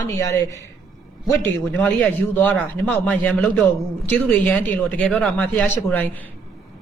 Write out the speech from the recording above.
နေရတဲ့ဝတ်တွေကိုညီမလေးကယူသွားတာ။ညီမကမှရန်မလုပ်တော့ဘူး။ကျေးဇူးတွေရမ်းတင်လို့တကယ်ပြောတာမှဖះရှိခိုးတိုင်း။